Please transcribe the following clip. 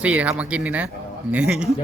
ซี่นะครับ มากินนี่นะ นี่